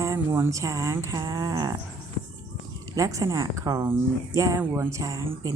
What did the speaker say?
งวงช้างค่ะ ลักษณะของหญ้างวงช้างเป็น